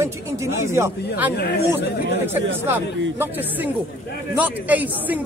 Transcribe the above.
Went to Indonesia and forced the people to accept Islam. Not a single.